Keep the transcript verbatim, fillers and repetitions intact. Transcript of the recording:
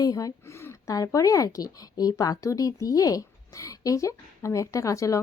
হয়। তারপরে আর কি এই পাতুরি দিয়ে এই যে আমি একটা কাঁচা লঙ্কা।